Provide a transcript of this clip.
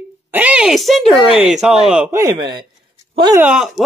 Hey, Cinderace Holo. Wait a minute. What?